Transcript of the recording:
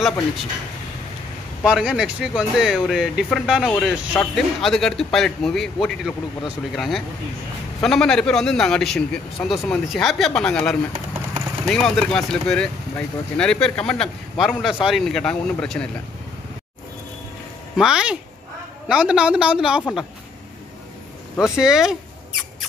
நல்லா பண்ணிச்சு பாருங்கள். நெக்ஸ்ட் வீக் வந்து ஒரு டிஃப்ரெண்ட்டான ஒரு ஷார்ட் ஃபிலிம், அதுக்கடுத்து பைலட் மூவி ஓடிடியில் கொடுக்க போகிறதா சொல்லிக்கிறாங்க. சொன்ன மாதிரி நிறைய பேர் வந்திருந்தாங்க ஆடிஷனுக்கு, சந்தோஷமாக இருந்துச்சு, ஹாப்பியாக பண்ணாங்க எல்லாருமே. நீங்களும் வந்திருக்கலாம் சில பேர். Right, okay. நிறைய பேர் கமெண்ட் வர முடியல சாரின்னு கேட்டாங்க, ஒன்றும் பிரச்சனை இல்லை. மாய் நான் வந்து ஆஃப் பண்ணுறேன். ரோசி.